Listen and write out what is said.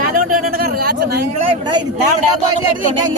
നിങ്ങളെ ഇവിടെ.